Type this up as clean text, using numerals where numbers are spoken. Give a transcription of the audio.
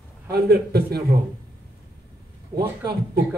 100% wrong. Wakaf bukan.